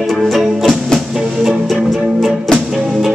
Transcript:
(no speech)